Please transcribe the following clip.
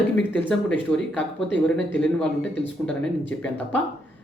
మీకు తెలుసు అనుకుంటే స్టోరీ, కాకపోతే ఎవరైనా తెలియని వాళ్ళు ఉంటే తెలుసుకుంటారని నేను చెప్పాను తప్ప.